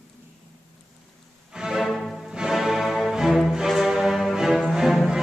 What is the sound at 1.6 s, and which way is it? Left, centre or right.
Music, centre.